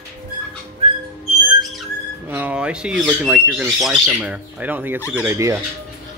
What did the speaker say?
Oh, I see you looking like you're going to fly somewhere. I don't think it's a good idea.